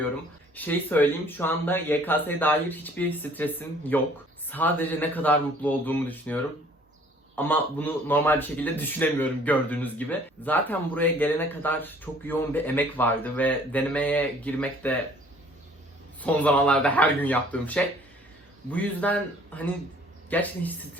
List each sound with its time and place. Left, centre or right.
0.5 s speech: centre
16.2 s speech: centre